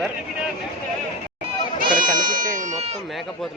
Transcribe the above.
ఇక్కడ కనిపించే మొత్తం మేకపోతులు.